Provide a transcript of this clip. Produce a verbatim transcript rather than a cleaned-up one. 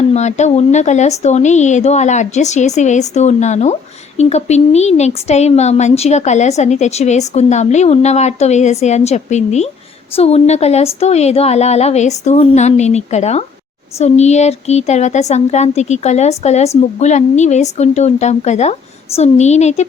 అనమాట. ఉన్న కలర్స్తోనే ఏదో అలా అడ్జస్ట్ చేసి వేస్తూ ఉన్నాను. ఇంకా పిన్ని నెక్స్ట్ టైం మంచిగా కలర్స్ అన్ని తెచ్చి వేసుకుందాంలే, ఉన్న వాటితో వేసేసే అని చెప్పింది. సో ఉన్న కలర్స్తో ఏదో అలా అలా వేస్తూ ఉన్నాను నేను ఇక్కడ. సో న్యూ ఇయర్కి తర్వాత సంక్రాంతికి కలర్స్ కలర్స్ ముగ్గులు అన్నీ వేసుకుంటూ ఉంటాం కదా. సో నేనైతే.